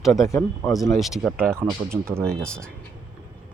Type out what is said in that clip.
দেখেন, অরিজিনাল স্টিকারটা এখনও পর্যন্ত রয়ে গেছে।